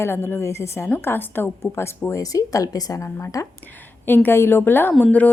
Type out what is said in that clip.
అందులో వేసేసాను. కాస్త ఉప్పు పసుపు వేసి కలిపేసాను అనమాట. ఇంకా ఈ లోపల ముందు రోజు.